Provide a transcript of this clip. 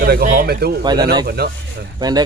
จังได๋ก็หอมแม่ตู้ ไปทางใด เนาะเพิ่นเนาะ ไปทางใด